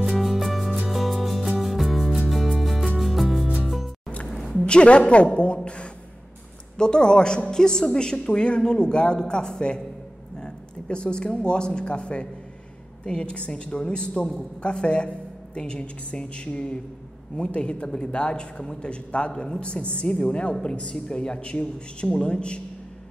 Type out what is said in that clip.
Direto ao ponto. Dr. Rocha, o que substituir no lugar do café? Né? Tem pessoas que não gostam de café. Tem gente que sente dor no estômago com café, tem gente que sente muita irritabilidade, fica muito agitado, é muito sensível, né, ao princípio aí ativo, estimulante.